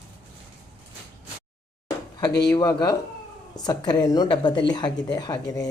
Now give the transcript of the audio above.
ಹಾಗೆ ಇವಾಗ ಸಕ್ಕರೆಯನ್ನು ಡಬ್ಬದಲ್ಲಿ ಹಾಕಿದೆ. ಹಾಗೆಯೇ.